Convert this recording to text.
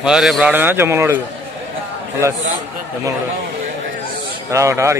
మళ్ళీ రేపు రావడమేనా జమ్మలమడుగు? మళ్ళీ జమ్మలమడుగు రావటా?